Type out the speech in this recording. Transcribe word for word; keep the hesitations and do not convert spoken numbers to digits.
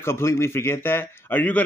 Completely forget that? Are you gonna